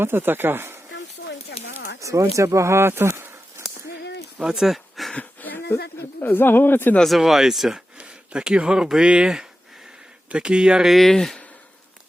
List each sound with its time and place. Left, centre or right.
0.0 s speech: right
2.0 s speech: right
4.5 s a sound: centre
5.1 s speech: left
7.2 s speech: centre
7.9 s speech: centre
10.8 s speech: centre